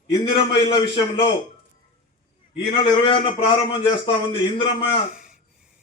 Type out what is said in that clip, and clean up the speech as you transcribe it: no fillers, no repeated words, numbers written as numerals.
ఇందిరమ్మ ఇళ్ల విషయంలో ఈ నెల 26న ప్రారంభం చేస్తా ఉంది. ఇందిరమ్మ.